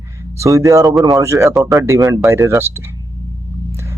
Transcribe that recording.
Saudi আরবের মানুষের এতটা ডিমান্ড বাইরের রাষ্ট্রে।